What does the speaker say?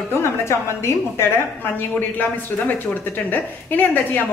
നമ്മുടെ ചമ്മന്തിയും മുട്ടയുടെ മഞ്ഞയും കൂടിയിട്ടുള്ള മിശ്രിതം വെച്ച് കൊടുത്തിട്ടുണ്ട്. ഇനി എന്താ ചെയ്യാൻ